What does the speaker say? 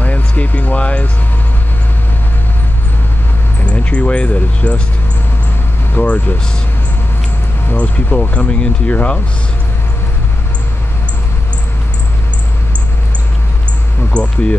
Landscaping wise, an entryway that is just gorgeous. Those people coming into your house. We'll go up the